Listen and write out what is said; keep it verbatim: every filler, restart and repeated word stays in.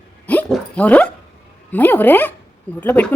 ఏయ్, ఎవరు అమ్మాయి? ఎవరే నోట్లో పెట్టుకుని.